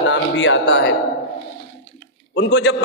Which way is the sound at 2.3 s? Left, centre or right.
Left.